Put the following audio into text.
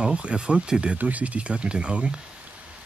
Auch. Er folgte der Durchsichtigkeit mit den Augen.